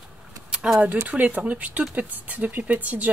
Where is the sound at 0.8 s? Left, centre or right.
Right.